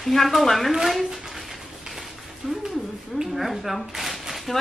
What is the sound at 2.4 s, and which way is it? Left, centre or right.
Speech, left.